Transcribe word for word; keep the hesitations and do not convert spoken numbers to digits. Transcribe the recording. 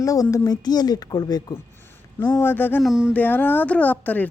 ಒಂದು ಮಿತಿಯಲ್ಲಿ ಇಟ್ಕೊಳ್ಬೇಕು. ನೋವಾದಾಗ ನಮ್ದು ಯಾರಾದರೂ ಆಪ್ತರು.